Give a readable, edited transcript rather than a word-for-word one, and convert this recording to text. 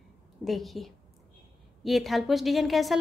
देखिए ये थालपोश डिजाइन कैसा।